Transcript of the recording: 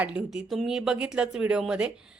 काढली होती. तुम्ही बघितलंच व्हिडिओमध्ये.